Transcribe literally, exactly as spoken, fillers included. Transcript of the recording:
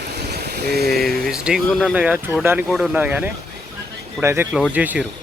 ఈ విజిటింగ్ ఉన్నది కదా, చూడడానికి కూడా ఉన్నది, కానీ ఇప్పుడైతే క్లోజ్ చేసిర్రు.